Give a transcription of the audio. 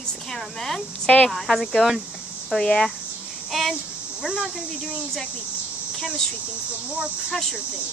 He's the cameraman. Hey, how's it going? Oh yeah. And we're not going to be doing exactly chemistry things, but more pressure things.